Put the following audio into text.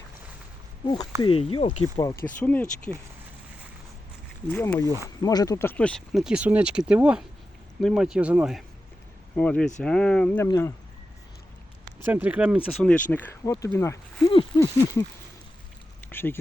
Ух ти, йолки-палки, сунички. Йо-моє, може, тут хтось на ті сунички тиво, ну і мать його за ноги. О, дивіться, а, ням-ням. В центрі Кременця суничник. От тобі на. Ще які.